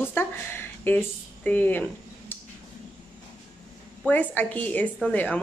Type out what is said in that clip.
Gusta. Pues aquí es donde vamos.